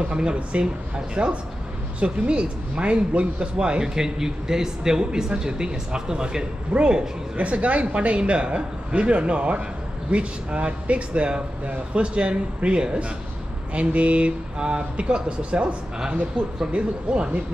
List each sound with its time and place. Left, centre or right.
0.0 s speech: right